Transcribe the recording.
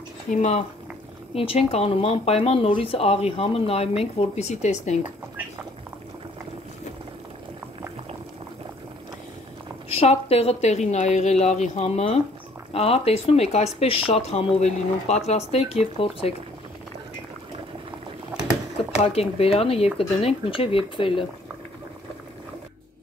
Հիմա ինչ ենք անում, անպայման նորից աղի համը նայում ենք, որպեսզի տեսնենք։ Շատ տեղը տեղին ա եղել աղի համը։ Ահա, տեսնում եք, այսպես շատ համով է լինում։ Պատրաստեք և փորձեք։ Կփակենք բերանը և կդնենք մինչև եփվելը։